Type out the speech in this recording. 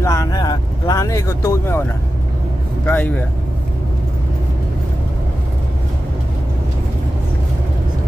ឡានហើយឡាននេះក៏ទូចមែនអូនណាកៃវា។